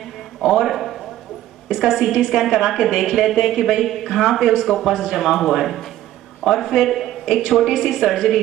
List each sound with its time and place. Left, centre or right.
0.5 s speech: centre